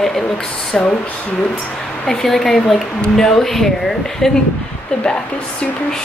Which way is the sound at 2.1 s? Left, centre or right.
Centre.